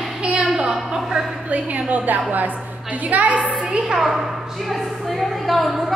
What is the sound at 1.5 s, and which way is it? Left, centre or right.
A woman's voice, right.